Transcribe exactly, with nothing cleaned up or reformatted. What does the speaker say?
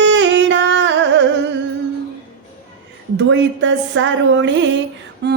द्वैत सारोणी.